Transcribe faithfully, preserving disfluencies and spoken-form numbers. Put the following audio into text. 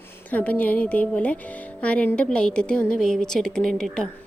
അപ്പം ഞാൻ ഇതേപോലെ ആ രണ്ട് പ്ലേറ്റത്തെ ഒന്ന് വേവിച്ചെടുക്കുന്നുണ്ട് കേട്ടോ.